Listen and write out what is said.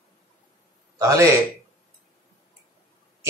তাহলে।